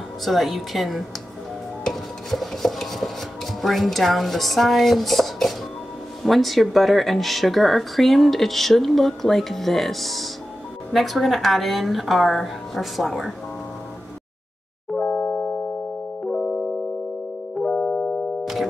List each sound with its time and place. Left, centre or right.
0.2 s speech: centre
1.9 s dishes: centre
3.6 s speech: centre
15.0 s a sound: centre
17.7 s music: centre
18.4 s music: centre